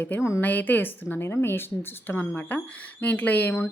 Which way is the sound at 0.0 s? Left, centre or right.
Left.